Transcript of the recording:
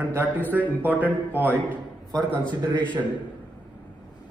And that is the important point for consideration.